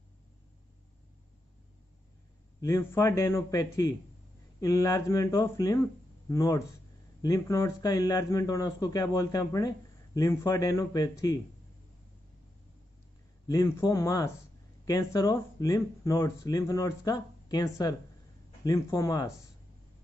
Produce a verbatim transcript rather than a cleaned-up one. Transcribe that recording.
Lymphadenopathy, enlargement of lymph nodes, lymph nodes का enlargement होना उसको क्या बोलते हैं अपने? Lymphadenopathy. Lymphomas, cancer of lymph nodes, lymph nodes का कैंसर, लिम्फोमास।